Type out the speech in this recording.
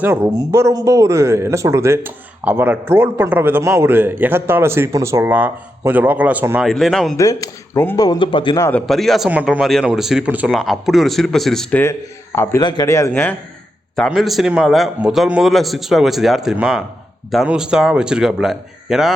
ரொம்ப ரொம்ப ஒரு என்ன சொல்கிறது, அவரை ட்ரோல் பண்ணுற விதமாக ஒரு எகத்தாள சிரிப்புன்னு சொல்லலாம். கொஞ்சம் லோக்கலாக சொன்னால், இல்லைன்னா வந்து ரொம்ப வந்து பார்த்திங்கன்னா அதை பரிகாசம் பண்ணுற மாதிரியான ஒரு சிரிப்புன்னு சொல்லலாம். அப்படி ஒரு சிரிப்பை சிரிச்சுட்டு, அப்படிலாம் கிடையாதுங்க. தமிழ் சினிமாவில் முதல் முதல்ல சிக்ஸ் பேக் வச்சது யார் தெரியுமா? தனுஷ் தான் வச்சுருக்காப்புல. ஏன்னா